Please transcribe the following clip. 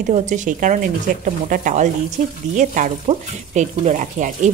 নিতে হচ্ছে, সেই কারণে নিচে একটা মোটা টাওয়াল দিয়েছি, দিয়ে তার উপর প্লেটগুলো রাখি। আর এই